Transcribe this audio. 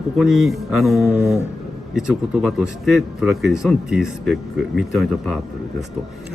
ここに、一応言葉として Track Edition T-Spec Midnight Purple ですと。